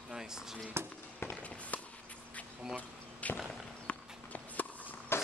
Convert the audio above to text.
Nice, G. One more.